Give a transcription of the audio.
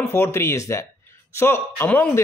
4 3 is there. So among